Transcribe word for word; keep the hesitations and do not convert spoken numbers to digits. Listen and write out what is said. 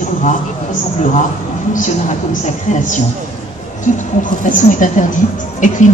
Ressemblera ou fonctionnera comme sa création. Toute contrefaçon est interdite, écrit.